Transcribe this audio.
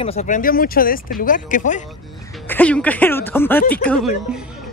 Nos sorprendió mucho de este lugar, ¿qué fue? Que hay un cajero automático, güey.